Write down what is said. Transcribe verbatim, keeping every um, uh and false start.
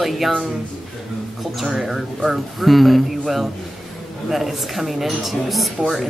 A young culture or, or group, if you will, that is coming into sport.